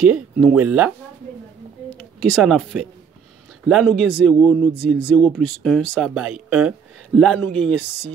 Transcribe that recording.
Ok, nou wè l la. Kisa n ap fè? La nou gen 0, nou di l 0 plis 1, sa bay 1. La nou genyen 6.